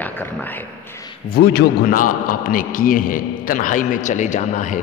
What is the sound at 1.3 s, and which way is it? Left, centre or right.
A man's voice, left.